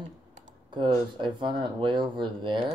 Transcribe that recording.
Because I found it way over there.